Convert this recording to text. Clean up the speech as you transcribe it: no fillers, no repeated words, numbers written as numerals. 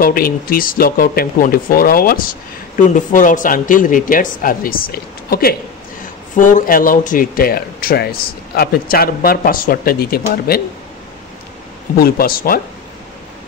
Increase lockout time 24 hours, 24 hours until retries are reset. Okay, 4 allowed retries, আপনি চারবার পাসওয়ার্ডটা দিতে পারবেন, ভুল পাসওয়ার্ড।